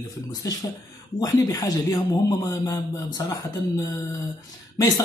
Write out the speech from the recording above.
المستشفى، وإحنا بحاجة لهم، وهم بصراحة ما.